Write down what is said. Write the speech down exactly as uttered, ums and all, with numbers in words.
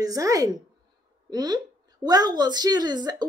Resign? Hmm? Where was she resi-